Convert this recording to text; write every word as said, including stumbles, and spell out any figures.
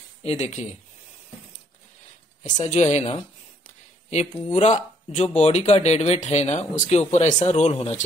ये देखिए, ऐसा जो है ना, ये पूरा जो बॉडी का डेड वेट है ना, उसके ऊपर ऐसा रोल होना चाहिए।